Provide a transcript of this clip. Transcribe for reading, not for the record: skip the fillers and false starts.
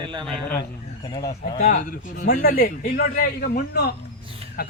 ಆಯ್ತಾ? ಮಣ್ಣಲ್ಲಿ ಇಲ್ಲಿ ನೋಡ್ರಿ, ಈಗ ಮಣ್ಣು.